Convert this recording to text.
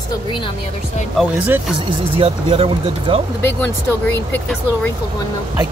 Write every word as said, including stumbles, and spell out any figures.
Still green on the other side. Oh, is it? Is, is, is the, the other one good to go? The big one's still green. Pick this little wrinkled one though. I